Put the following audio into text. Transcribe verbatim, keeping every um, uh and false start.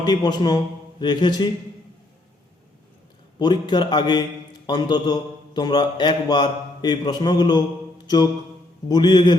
প্রশ্ন রেখেছি। পরীক্ষার আগে অন্তত তোমরা একবার এই প্রশ্নগুলো চোখ বুলিয়ে গেলে।